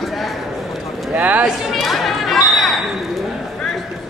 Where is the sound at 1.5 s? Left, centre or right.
Centre.